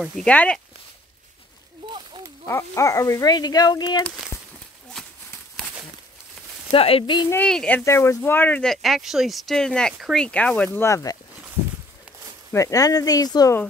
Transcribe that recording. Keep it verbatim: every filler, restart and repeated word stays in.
You got it? Are, are, are we ready to go again? Yeah. So it'd be neat if there was water that actually stood in that creek. I would love it. But none of these little